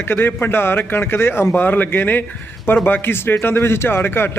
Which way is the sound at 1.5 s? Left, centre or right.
Left.